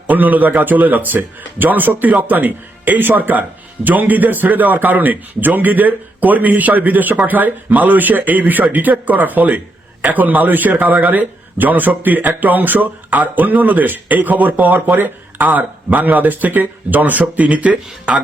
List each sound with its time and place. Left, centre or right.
0.1 s speech: right